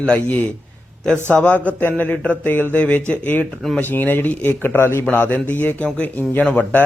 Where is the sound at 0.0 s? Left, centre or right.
Centre; by 5.0 s left.